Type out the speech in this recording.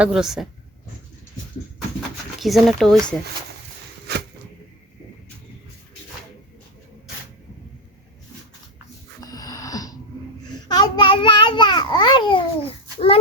ঘুরছে, কি যেন একটা হইছে।